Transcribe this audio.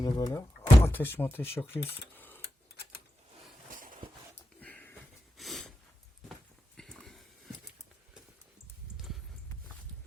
Böyle ateş mateş yakıyorsun.